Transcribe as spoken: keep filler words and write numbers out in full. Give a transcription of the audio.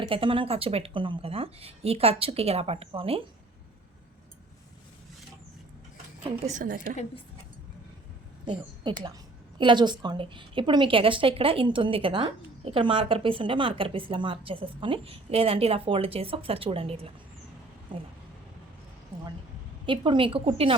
ఇక్కడికైతే మనం ఖర్చు పెట్టుకున్నాం కదా, ఈ ఖర్చుకి ఇలా పట్టుకొని కనిపిస్తుంది అక్కడ? ఇగో ఇట్లా ఇలా చూసుకోండి. ఇప్పుడు మీకు ఎగస్ట్రా ఇక్కడ ఇంత ఉంది కదా, ఇక్కడ మార్కర్ పీస్ ఉంటే మార్కర్ పీస్ ఇలా మార్క్ చేసేసుకొని, లేదంటే ఇలా ఫోల్డ్ చేసి ఒకసారి చూడండి ఇట్లా ఇలా ఇదిగోండి. ఇప్పుడు మీకు కుట్టిన.